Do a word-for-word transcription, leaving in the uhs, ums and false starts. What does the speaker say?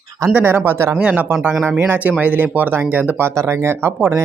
அந்த நேரம் பார்த்து ரம்யா என்ன பண்ணுறாங்கன்னா மீனாட்சி மைதிலியும் போகிறத அங்கேருந்து பார்த்துட்றாங்க. அப்போ உடனே.